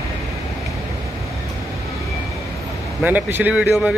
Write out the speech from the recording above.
मैंने पिछली वीडियो में भी।